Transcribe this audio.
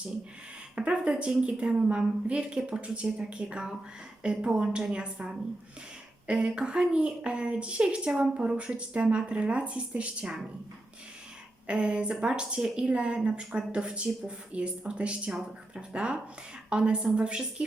Naprawdę dzięki temu mam wielkie poczucie takiego połączenia z Wami. Kochani, dzisiaj chciałam poruszyć temat relacji z teściami. Zobaczcie, ile na przykład dowcipów jest o teściowych, prawda? One są we wszystkich